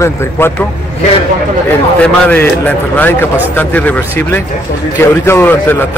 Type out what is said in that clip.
44, el tema de la enfermedad incapacitante irreversible, que ahorita durante la